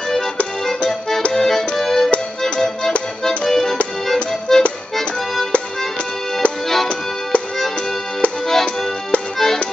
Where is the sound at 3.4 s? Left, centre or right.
Centre.